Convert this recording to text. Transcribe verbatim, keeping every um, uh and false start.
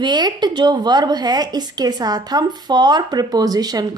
Wait जो verb है इसके साथ हम फॉर प्रीपोजिशन।